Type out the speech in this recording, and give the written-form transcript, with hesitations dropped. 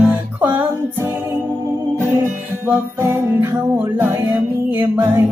ความจริง ว่าแฟนเฮาลอยมีใหม่